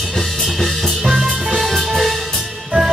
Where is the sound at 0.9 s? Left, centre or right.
Centre.